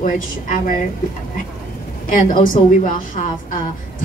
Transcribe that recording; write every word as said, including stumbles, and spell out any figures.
Whichever we ever have. And also we will have a.